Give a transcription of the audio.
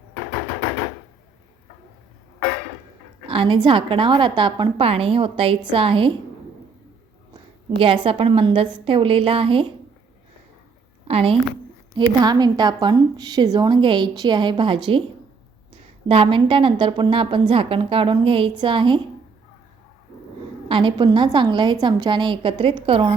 आणि झाकणावर आता आपण पाणी ओतायचं आहे. गॅस आपण मंदच ठेवलेला आहे आणि हे 10 मिनटं आपण शिजवून घ्यायची आहे भाजी. 10 मिनटानंतर पुन्हा आपण झाकण काढून घ्यायचं आहे आणि पुन्हा चांगलं हे चमच्याने एकत्रित करून.